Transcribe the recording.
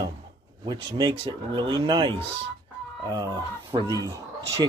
which makes it really nice for the chicken.